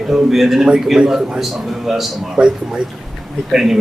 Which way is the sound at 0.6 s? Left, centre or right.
Centre.